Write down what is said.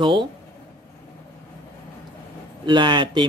Số là tìm.